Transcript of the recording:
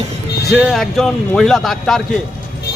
যে একজন মহিলা ডাক্তারকে।